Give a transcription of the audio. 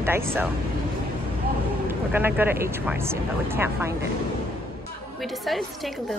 Daiso. We're gonna go to H Mart soon, but we can't find it. We decided to take a little